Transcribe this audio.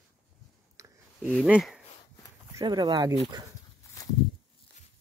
Így ne. Zsebre vágjuk.